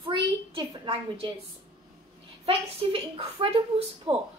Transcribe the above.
Three different languages. Thanks to the incredible support